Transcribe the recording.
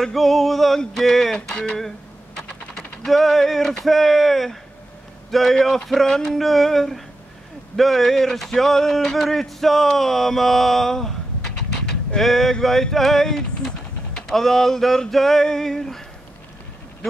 Góðan getu. Deyr fe, deyja frendur, deyr sjálfur it sama. Eg veit einn að aldar deyr.